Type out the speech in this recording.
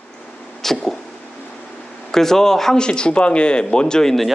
죽고. 그래서 항시 주방에 먼저 있느냐?